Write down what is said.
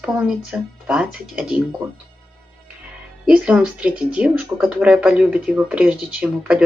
Исполнится 21 год. Если он встретит девушку, которая полюбит его, прежде чем упадет.